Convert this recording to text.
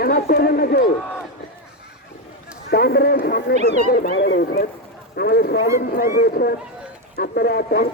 করবেন না কেউ। কাউন্টারের সামনে যে সকল ভাইরা রয়েছেন, আমাদের সভাপতি সাহেব রয়েছেন, আপনারা।